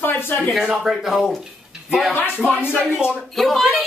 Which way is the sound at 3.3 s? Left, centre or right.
Centre.